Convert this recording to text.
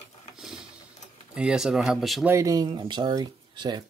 And yes, I don't have much lighting. I'm sorry. So yeah.